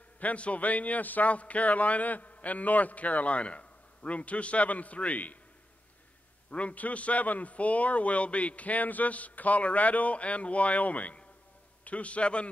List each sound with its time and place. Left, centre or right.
0.2 s a man's voice: left
6.5 s a man's voice: left